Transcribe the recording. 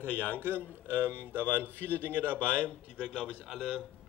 Herr Janke. Da waren viele Dinge dabei, die wir, glaube ich, alle